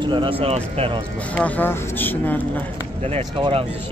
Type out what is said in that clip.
Rosa hozir tayyor hozir. Ha, tushunarli. Dalaga chiqaveramiz.